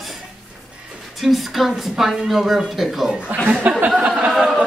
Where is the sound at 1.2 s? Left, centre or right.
Centre.